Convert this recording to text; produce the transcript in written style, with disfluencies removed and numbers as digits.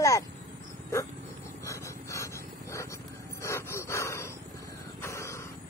Let.